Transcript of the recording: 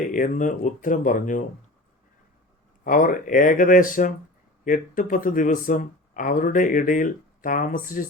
എന്ന് ഉത്തരം പറഞ്ഞു. അവർ ഏകദേശം 8-10 ദിവസം അവരുടെ ഇടയിൽ താമസിച്ച.